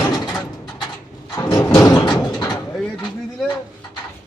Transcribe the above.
এই ঢুকিয়ে দিলে।